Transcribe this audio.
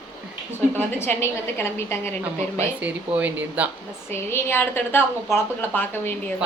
So இப்போ வந்து சென்னை வந்து கிளம்பிட்டாங்க ரெண்டு பேருமே. சரி, போக வேண்டியதுதான். சரி, இனி அடுத்தடுத்து அவங்க பொழப்புகளை பார்க்க வேண்டியது.